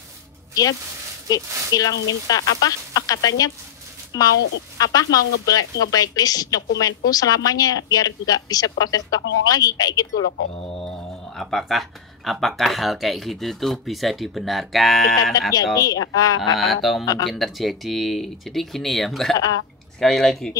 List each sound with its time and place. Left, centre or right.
1.3 s speech: left
10.8 s speech: centre
15.5 s speech: left
16.5 s speech: centre